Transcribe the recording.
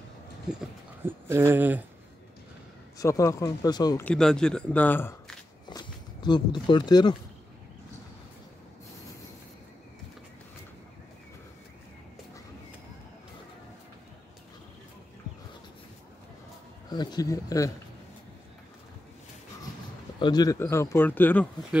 Só falar com o pessoal aqui do porteiro. Aqui é o porteiro, aqui.